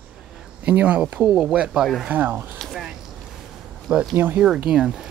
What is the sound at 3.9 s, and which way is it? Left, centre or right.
Speech, centre.